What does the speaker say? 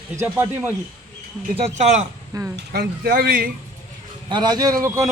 ह्याच्या पाठीमागे त्याचा चाळा, कारण त्यावेळी या राजे लोकांना.